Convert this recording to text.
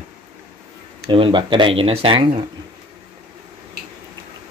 Để mình bật cái đèn cho nó sáng.